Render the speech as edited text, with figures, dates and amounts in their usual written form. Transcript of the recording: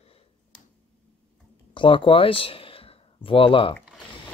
Clockwise, voila.